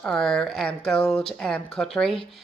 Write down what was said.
Our gold cutlery.